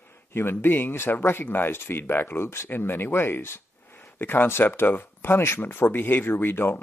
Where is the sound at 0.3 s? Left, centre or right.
Left.